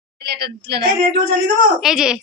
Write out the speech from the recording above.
এই যে।